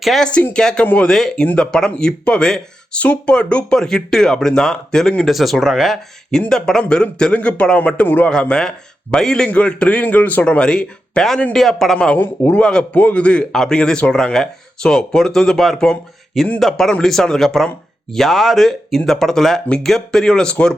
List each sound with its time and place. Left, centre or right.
0.0 s speech: centre
0.5 s speech: centre
1.1 s speech: centre
6.5 s speech: centre
8.0 s speech: left
8.3 s speech: centre; by 10.4 s left
10.4 s speech: centre
12.1 s speech: left
12.5 s speech: centre
12.9 s speech: left